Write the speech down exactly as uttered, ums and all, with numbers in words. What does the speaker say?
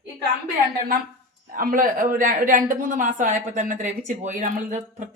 ഈ കമ്പി രണ്ടെണ്ണം നമ്മൾ രണ്ട് മൂന്ന് മാസം ആയപ്പോൾ തന്നെ ദ്രവിച്ച് പോയി. നമ്മളിത്.